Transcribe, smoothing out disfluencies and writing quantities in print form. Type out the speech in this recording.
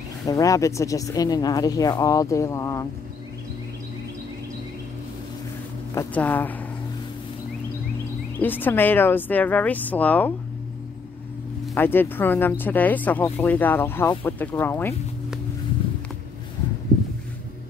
The rabbits are just in and out of here all day long. But these tomatoes, they're very slow. I did prune them today, so hopefully that'll help with the growing.